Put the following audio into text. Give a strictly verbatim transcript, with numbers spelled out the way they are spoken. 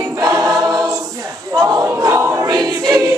Bells. Oh, glory.